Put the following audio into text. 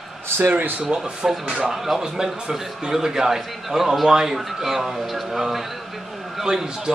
Seriously, what the fuck was that? That was meant for the other guy. I don't know why. Please don't.